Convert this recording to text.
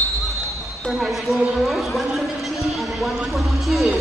For high school girls, 117 and 122.